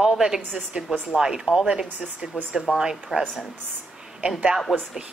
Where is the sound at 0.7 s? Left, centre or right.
Right.